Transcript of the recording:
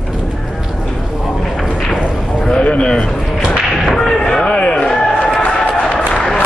Right in there. Right in there.